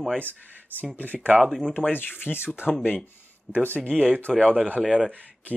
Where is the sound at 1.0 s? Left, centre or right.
Left.